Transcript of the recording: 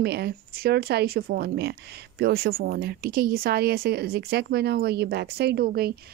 में है, शर्ट सारी शिफॉन में है, प्योर शिफॉन है, ठीक है। ये सारे ऐसे ज़िगज़ैग बना हुआ है, ये बैक साइड हो गई।